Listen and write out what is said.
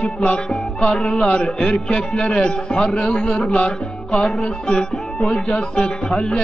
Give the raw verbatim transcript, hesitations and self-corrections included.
Çıplak karılar erkeklere sarılırlar. Karısı kocası.